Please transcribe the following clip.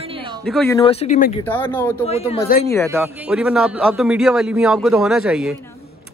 देखो, यूनिवर्सिटी में गिटार ना हो तो वो तो मज़ा ही नहीं रहता। और इवन आप तो मीडिया वाली भी हैं, आपको तो होना चाहिए।